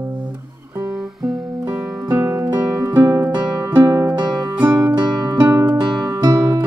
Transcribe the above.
(no speech)